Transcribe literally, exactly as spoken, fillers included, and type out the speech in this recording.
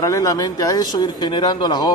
Paralelamente a eso, ir generando las obras.